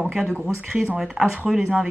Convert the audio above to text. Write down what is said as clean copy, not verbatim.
En cas de grosse crise, on va être affreux les uns avec